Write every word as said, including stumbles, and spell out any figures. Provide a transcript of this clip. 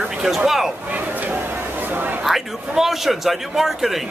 Because, wow, I do promotions, I do marketing.